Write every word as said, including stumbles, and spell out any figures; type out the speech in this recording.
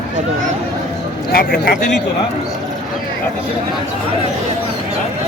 দাঁতে নিত না।